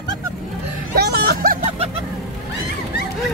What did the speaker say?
Hello.